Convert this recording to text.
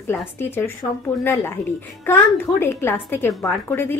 Class teacher Sampurna Lahiri. কান ধরে class থেকে বার করে দিলেন।